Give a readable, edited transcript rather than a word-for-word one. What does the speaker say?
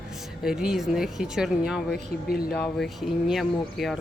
Різних, і чорнявих, і білявих, і німок, і.